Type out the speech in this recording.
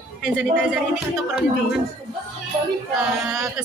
Hand sanitizer ini untuk perlindungan.